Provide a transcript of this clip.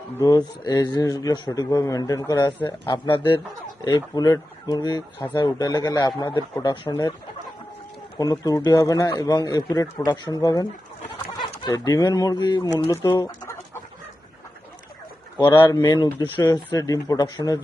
Dose এই জিনিসগুলো সঠিকভাবে মেনটেন করা আছে। আপনাদের এই পুলেট মুরগি খাঁচায় উঠালে গেলে আপনাদের প্রোডাকশনের কোনো ত্রুটি হবে না এবং একুরেট প্রোডাকশন পাবেন। তো ডিমের মুরগি মূলত করার মেন উদ্দেশ্য হচ্ছে ডিম প্রোডাকশনের।